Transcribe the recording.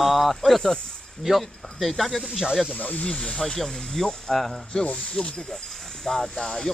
就是 yok。对，大家都不晓得要怎么命名，后来叫成 yok，所以我们用这个 Kakayok。